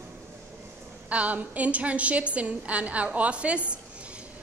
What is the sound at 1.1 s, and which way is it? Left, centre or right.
A woman's voice, right.